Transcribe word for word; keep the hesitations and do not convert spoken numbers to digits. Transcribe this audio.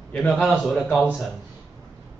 有没有看到所谓的高层？